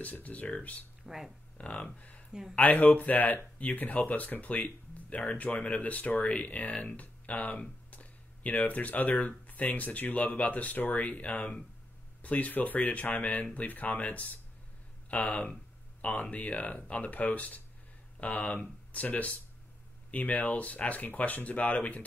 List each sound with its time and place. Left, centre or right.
0.0 s speech: left
1.0 s speech: centre
1.6 s speech: left
7.9 s a sound: left
9.5 s speech: left